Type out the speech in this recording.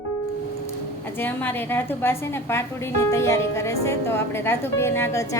આજે અમારે રાધુબા છે ને પાટુડીની તૈયારી કરે છે, તો આપણે રાધુબેન આગળ.